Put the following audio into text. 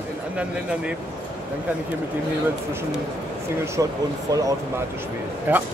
In anderen Ländern lebt, dann kann ich hier mit dem Hebel zwischen Single Shot und vollautomatisch wählen. Ja.